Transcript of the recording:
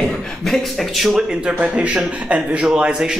Makes actually interpretation and visualization.